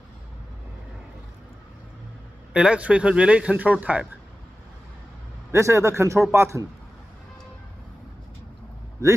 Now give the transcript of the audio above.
Electric relay control type. This is the control button. This